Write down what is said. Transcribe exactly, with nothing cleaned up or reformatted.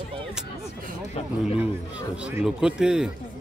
Loulou, sur le côté.